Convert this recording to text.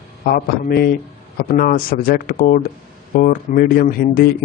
आप हमें अपना सब्जेक्ट कोड और मीडियम हिंदी,